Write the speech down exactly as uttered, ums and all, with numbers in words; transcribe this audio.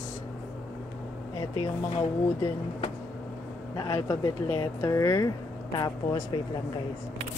Ito yung mga wooden na alphabet letter. Tapos, wait lang guys.